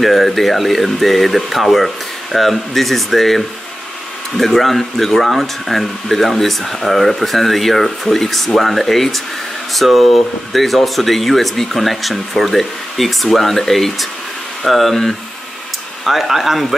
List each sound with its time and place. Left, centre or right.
0.0 s speech: centre